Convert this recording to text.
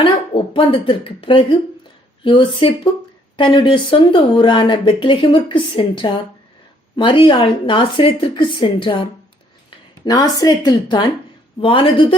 மண ஒப்பந்தத்திற்கு பிறகு யோசேப்பு தன்னுடைய சொந்த ஊரான பெத்லகேமிற்கு சென்றார். மரியாள் நாசரேத்திற்கு சென்றார். நாசரேத்தில் தான் வானதூதர்